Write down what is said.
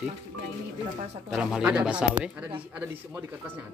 Dalam hal ini Basawe. Ada di semua di kertasnya.